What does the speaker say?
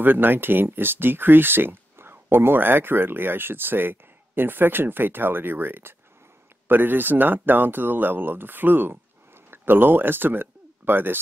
COVID-19 is decreasing, or more accurately, I should say, infection fatality rate. But it is not down to the level of the flu. The low estimate by the